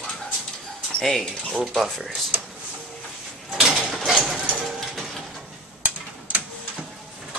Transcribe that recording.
Hey, old buffers.